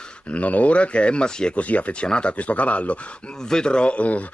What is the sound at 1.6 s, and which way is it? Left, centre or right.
Speech, left.